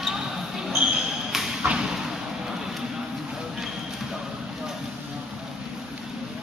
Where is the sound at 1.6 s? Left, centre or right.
Centre.